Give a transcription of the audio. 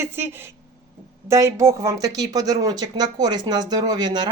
Дай Бог вам такий подаруночок на користь, на здоров'я, на